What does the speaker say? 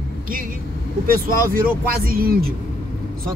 Que o pessoal virou quase índio. Só